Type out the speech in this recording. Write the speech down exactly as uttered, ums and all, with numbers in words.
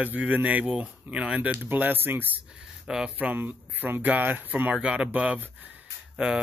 As we've been able, you know, and the, the blessings uh, from, from God, from our God above. Uh,